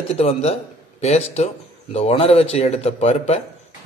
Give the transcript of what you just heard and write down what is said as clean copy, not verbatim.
எடுத்துகிட்டு வந்த பேஸ்ட்டும் இந்த உணர வச்சு எடுத்த பருப்பை.